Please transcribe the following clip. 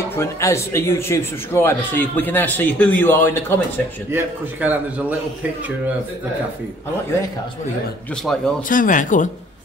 Apron as a YouTube subscriber, so we can now see who you are in the comment section. Yeah, because you can, and there's a little picture of the caffeine. I like your haircut as well. Just like yours. Turn round, go on.